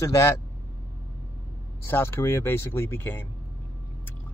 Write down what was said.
That, South Korea basically became